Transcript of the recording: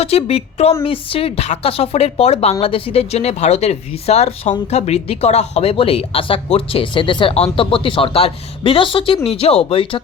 সচিব বিক্রম মিশ্রির ঢাকা সফরের পর বাংলাদেশিদের জন্য ভারতের ভিসার সংখ্যা বৃদ্ধি করা হবে বলেই আশা করছে সে দেশের অন্তর্বর্তী সরকার। বিদেশ সচিব নিজেও বৈঠক।